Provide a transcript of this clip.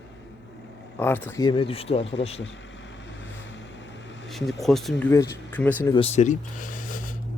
Artık yeme düştü arkadaşlar. Şimdi kostüm güvercin kümesini göstereyim.